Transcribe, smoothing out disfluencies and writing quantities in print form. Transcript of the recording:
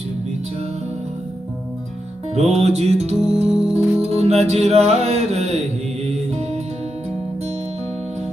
विचार, रोज तू नजर आए रही।